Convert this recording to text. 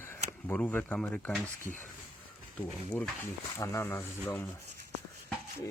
Borówek amerykańskich, tu ogórki, ananas z domu.